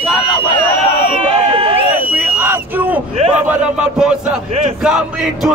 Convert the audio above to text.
Color, bantwana beZimbabwe. And we ask you, Baba Ramaphosa, to come into.